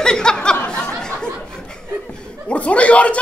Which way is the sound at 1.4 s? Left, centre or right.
Centre.